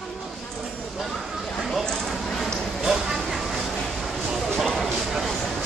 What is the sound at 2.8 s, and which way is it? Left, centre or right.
Vehicle, centre.